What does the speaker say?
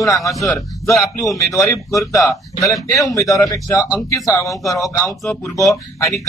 हांगासर जर आपली उमेदवारी करता जाल्यार ते उमेदवारा पेक्षा अंकीत साळगांवकर हो गांवचो भुरगो आनी.